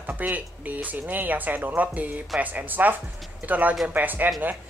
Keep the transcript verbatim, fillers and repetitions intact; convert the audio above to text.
Tapi di sini yang saya download di P S N Stuff itu adalah game P S N ya.